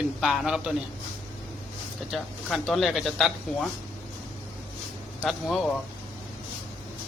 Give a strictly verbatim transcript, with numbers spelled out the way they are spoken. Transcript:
เป็นปลานะครับตัวนี้ ก็จะขั้นตอนแรกก็จะตัดหัว ตัดหัวออก